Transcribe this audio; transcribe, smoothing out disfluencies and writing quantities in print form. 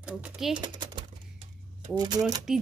Okay ओ bro, इतनी।